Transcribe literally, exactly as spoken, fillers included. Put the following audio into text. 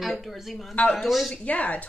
Outdoorsy montage. Outdoorsy, yeah.